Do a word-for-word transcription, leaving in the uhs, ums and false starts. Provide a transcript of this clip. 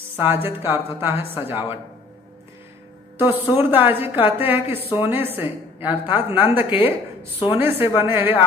साजत का अर्थ होता है सजावट। तो सूरदास जी कहते हैं कि सोने से, अर्थात नंद के सोने से बने हुए।